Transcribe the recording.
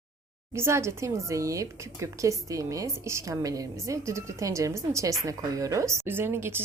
Güzelce temizleyip küp küp kestiğimiz işkembelerimizi düdüklü tenceremizin içerisine koyuyoruz. Üzerine geçecek.